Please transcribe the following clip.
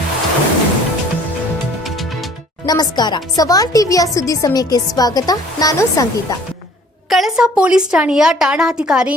ನಮಸ್ಕಾರ, ಸವಾಲ್ ಟಿವಿಯ ಸುದ್ದಿ ಸಮಯಕ್ಕೆ ಸ್ವಾಗತ. ನಾನು ಸಂಗೀತ. ಕಳಸ ಪೊಲೀಸ್ ಠಾಣೆಯ ಠಾಣಾಧಿಕಾರಿ.